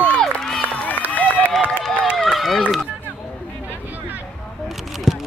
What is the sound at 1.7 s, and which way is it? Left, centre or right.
Run, centre.